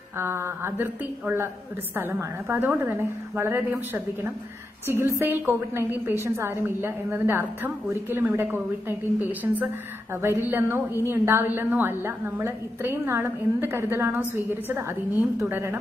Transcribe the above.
അതിർത്തി ഉള്ള ഒരു സ്ഥലമാണ്. അപ്പൊ അതുകൊണ്ട് തന്നെ വളരെയധികം ശ്രദ്ധിക്കണം. ചികിത്സയിൽ COVID-19 patients ആരുമില്ല എന്നതിന്റെ അർത്ഥം ഒരിക്കലും ഇവിടെ COVID-19 patients വരില്ലെന്നോ ഇനി ഉണ്ടാവില്ലെന്നോ അല്ല. നമ്മൾ ഇത്രയും നാളും എന്ത് കരുതലാണോ സ്വീകരിച്ചത് അത് ഇനിയും തുടരണം.